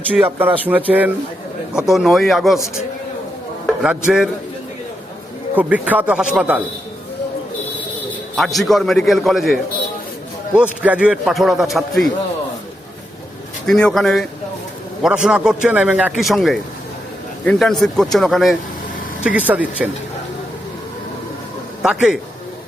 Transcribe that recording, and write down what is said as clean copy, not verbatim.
আপনারা শুনেছেন, গত 9 আগস্ট রাজ্যের খুব বিখ্যাত হাসপাতাল আরজিকর মেডিকেল কলেজে পোস্ট গ্র্যাজুয়েট পাঠরতা ছাত্রী, তিনি ওখানে পড়াশোনা করছেন এবং একই সঙ্গে ইন্টার্নশিপ করছেন, ওখানে চিকিৎসা দিচ্ছেন। তাকে